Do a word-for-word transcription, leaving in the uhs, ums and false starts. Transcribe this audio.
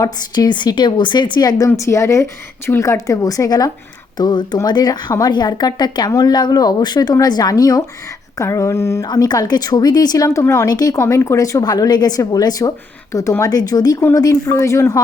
Hot সিটে বসেছি, একদম চেয়ারে চুল কাটতে বসে গেলাম। তো তোমাদের আমার হেয়ার কাটটা কেমন লাগলো অবশ্যই তোমরা জানিও, কারণ আমি কালকে ছবি দিয়েছিলাম, তোমরা অনেকেই কমেন্ট করেছো, ভালো লেগেছে বলেছো। তো তোমাদের যদি কোনো দিন প্রয়োজন হয়।